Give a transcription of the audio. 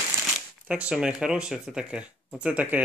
Так що, мої хороші, це таке. Оце таке.